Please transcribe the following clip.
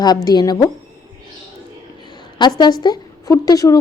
ভাপ দিয়ে নেব। আস্তে আস্তে ফুটতে শুরু।